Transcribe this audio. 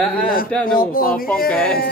Ada no, kopong, guys.